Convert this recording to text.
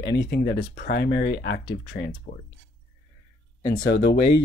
Anything that is primary active transport. And so the way